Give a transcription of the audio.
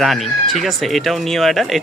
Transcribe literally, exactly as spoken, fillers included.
Running, ঠিক আছে? এটাও নিউ অ্যাডাল্ট।